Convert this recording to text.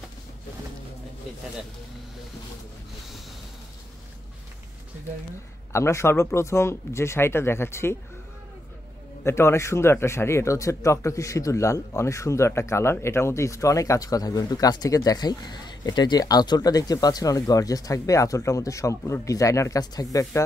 আমরা সর্বপ্রথম যে শাড়িটা দেখাচ্ছি এটা অনেক সুন্দর একটা শাড়ি। এটা হচ্ছে টকটকে সিঁদুর লাল, অনেক সুন্দর একটা কালার। এটার মধ্যে স্টোনে কাজ করা থাকবে। একটু কাছ থেকে দেখাই। এটা যে আঁচলটা দেখতে পাচ্ছেন অনেক গর্জিয়াস থাকবে। আঁচলটার মধ্যে সম্পূর্ণ ডিজাইনার কাজ থাকবে একটা।